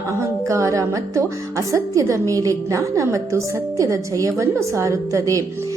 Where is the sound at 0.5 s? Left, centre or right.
Right.